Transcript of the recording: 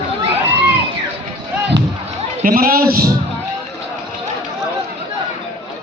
Yamaraj.